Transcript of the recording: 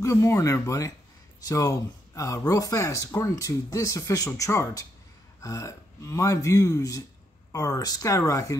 Good morning, everybody. So, real fast, according to this official chart, my views are skyrocketing.